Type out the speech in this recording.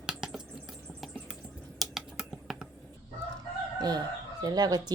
นี่ เสร็จแล้วก็